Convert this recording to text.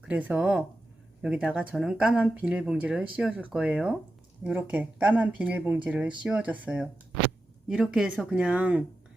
그래서 여기다가 저는 까만 비닐봉지를 씌워줄 거예요. 이렇게 까만 비닐봉지를 씌워줬어요. 이렇게 해서 그냥